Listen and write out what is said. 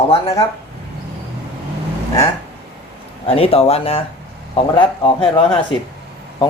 วันนะครับ นะ อันนี้ต่อวันนะ ของรัฐออกให้150ของ